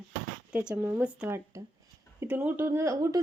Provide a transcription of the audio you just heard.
त्याच्यामुळे मस्त वाटतं. इथून उठून उठून.